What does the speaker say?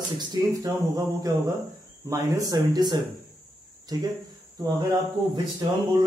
16th term होगा वो क्या होगा, -77, ठीक है। तो अगर आपको which term बोल